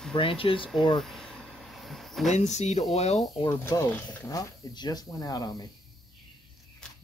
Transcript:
Branches or linseed oil or both. Oh, it just went out on me.